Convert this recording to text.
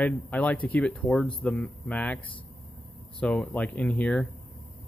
I like to keep it towards the max, so like in here.